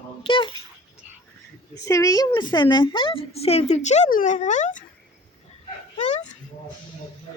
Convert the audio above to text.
Gel. Seveyim mi seni? Ha? Sevdirecek mi? Ha? Ha?